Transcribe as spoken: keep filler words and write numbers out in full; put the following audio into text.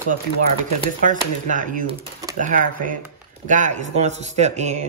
Fuck you are, because this person is not you. The Hierophant. God is going to step in.